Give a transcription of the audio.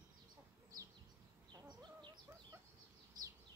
(no speech)